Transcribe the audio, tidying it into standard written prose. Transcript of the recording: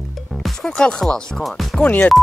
شكون قال خلاص؟ شكون يا؟